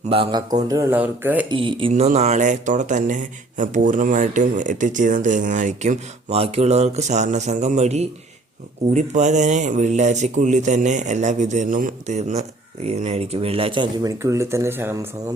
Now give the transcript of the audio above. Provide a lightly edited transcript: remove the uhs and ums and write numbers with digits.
Bank അക്കൗണ്ടിലുള്ളവർക്ക് ഇന്നോ നാളെത്തോടെ തന്നെ പൂർണ്ണമായിട്ടും എത്തിച്ചേർന്ന് തീർന്നതായിരിക്കും. ബാക്കിയുള്ളവർക്ക് സഹകരണ സംഘം വഴി കൂടിപ്പോയാൽ തന്നെ വെള്ളിയാഴ്ചക്കുള്ളിൽ തന്നെ എല്ലാ വിതരണവും തീർന്ന് തീരുന്നതായിരിക്കും. വെള്ളിയാഴ്ച 5 മണിക്കുള്ളിൽ തന്നെ സഹകരണ സംഘം.